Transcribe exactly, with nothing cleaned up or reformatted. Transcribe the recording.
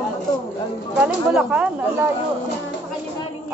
Galing Bulacan, ang layo.